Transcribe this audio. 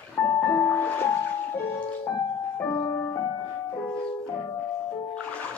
(no speech)